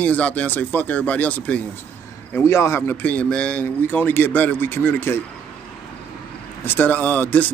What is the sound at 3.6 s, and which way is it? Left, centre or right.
Speech, left.